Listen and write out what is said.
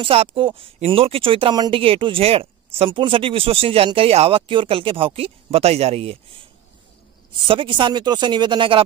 से आपको इंदौर की चौइथरा मंडी की A to Z संपूर्ण सटीक विश्वसनीय जानकारी आवक की और कल के भाव की बताई जा रही है। सभी किसान मित्रों से निवेदन है, अगर आप